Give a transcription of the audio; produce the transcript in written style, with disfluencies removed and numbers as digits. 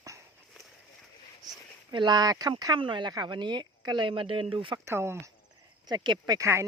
เวลาค่ำๆหน่อยละค่ะ วันนี้ก็เลยมาเดินดูฟักทอง จะเก็บไปขาย